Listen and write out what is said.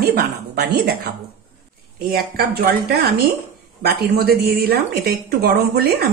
বানাবো, বানিয়ে দেখাবো। এই 1 কাপ জলটা আমি বাটির মধ্যে দিয়ে দিলাম। এটা একটু গরম হলে আমি